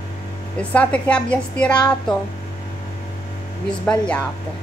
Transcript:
Pensate che abbia stirato? Vi sbagliate.